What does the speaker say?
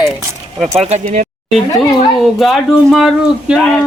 હવે પડકાજીને. તું ગાડું મારું ક્યાં?